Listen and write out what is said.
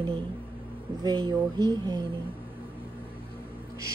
Veiohi Haney.